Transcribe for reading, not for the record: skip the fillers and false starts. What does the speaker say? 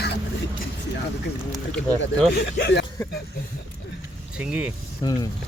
দেখ তো। চিংড়ি। হুম।